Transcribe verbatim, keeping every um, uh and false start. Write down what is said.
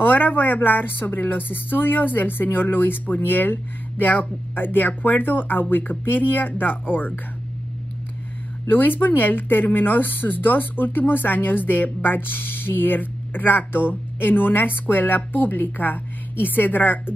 Ahora voy a hablar sobre los estudios del señor Luis Buñuel de, de acuerdo a Wikipedia punto org. Luis Buñuel terminó sus dos últimos años de bachillerato en una escuela pública y se